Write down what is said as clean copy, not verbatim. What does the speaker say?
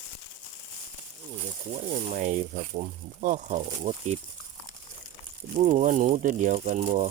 นี่ก็ขวยใหม่ๆอยู่ครับผมบ่เข้าบ่ติด บ่รู้ว่าหนูตัวเดียวกันบ่